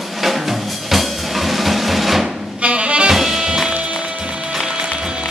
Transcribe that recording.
(no speech)